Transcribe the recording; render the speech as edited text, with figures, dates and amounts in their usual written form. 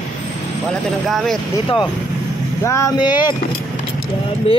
Wala tayo ng gamit dito. Gamit! Gamit!